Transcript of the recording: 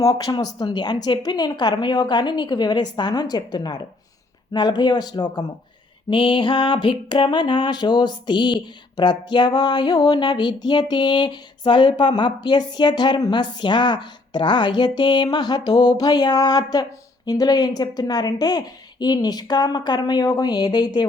మోక్షం వస్తుంది అని చెప్పి నేను కర్మయోగాన్ని నీకు వివరిస్తాను అని చెప్తున్నారు. 40వ శ్లోకము. నేహాభిక్రమనాశోస్తి ప్రత్యవాయో న విద్యతే స్వల్పమప్యస్య ధర్మస్య త్రాయతే మహతో భయాత్. ఇందులో ఏం చెప్తున్నారంటే ఈ నిష్కామ కర్మయోగం ఏదైతే